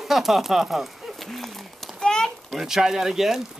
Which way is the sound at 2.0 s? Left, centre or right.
Centre.